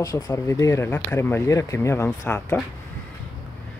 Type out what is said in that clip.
Posso far vedere la cremagliera che mi è avanzata.